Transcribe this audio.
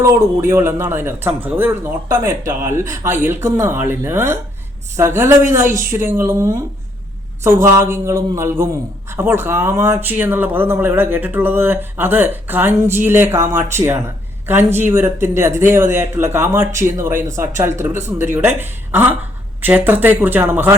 കൂടിയവൾ എന്നാണ് അതിന്റെ അർത്ഥം. ഭഗവതിയുടെ നോട്ടമേറ്റാൽ ആ ഏൽക്കുന്ന ആളിന് സകലവിധ ഐശ്വര്യങ്ങളും സൗഭാഗ്യങ്ങളും നൽകും. അപ്പോൾ കാമാക്ഷി എന്നുള്ള പദം നമ്മൾ എവിടെ കേട്ടിട്ടുള്ളത്? അത് കാഞ്ചിയിലെ കാമാക്ഷിയാണ്. കാഞ്ചീപുരത്തിന്റെ അതിദേവതയായിട്ടുള്ള കാമാക്ഷി എന്ന് പറയുന്ന സാക്ഷാൽ ത്രിപുരസുന്ദരിയുടെ ആ ക്ഷേത്രത്തെക്കുറിച്ചാണ്,